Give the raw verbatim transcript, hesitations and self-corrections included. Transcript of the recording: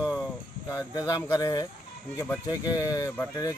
का इंतज़ाम करे हैं, इनके बच्चे के बर्थडे।